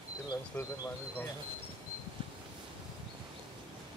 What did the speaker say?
Et eller andet sted den vej ned i.